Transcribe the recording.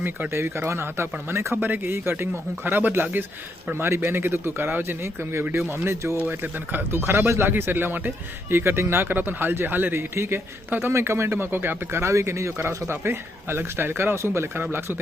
Cut એવી કરવાના હતા, પણ મને ખબર હે કે એ કટિંગમાં હું ખરાબ જ લાગીશ. પણ મારી બેને કીધું કે તું કરાવજે નહીં, કેમ કે વિડીયોમાં અમને જ જોવો હોય એટલે તને તું ખરાબ જ લાગીશ, એટલા માટે એ કટિંગ ના કરાવતો ને હાલ જે હાલે રહી ઠીક હે. તો તમે કમેન્ટમાં કહો કે આપણે કરાવી કે નહીં. જો કરાવશો તો આપણે અલગ સ્ટાઇલ કરાવશું, ભલે ખરાબ લાગશું.